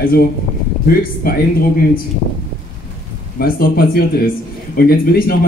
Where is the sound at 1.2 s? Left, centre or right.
Left.